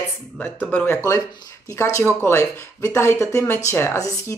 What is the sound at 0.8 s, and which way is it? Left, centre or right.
Speech, left.